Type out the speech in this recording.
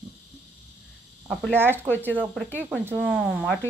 అప్పుడు లాస్ట్కి వచ్చేటప్పటికి కొంచెం అటు.